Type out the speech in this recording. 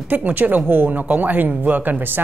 Thích một chiếc đồng hồ nó có ngoại hình vừa cần phải sang.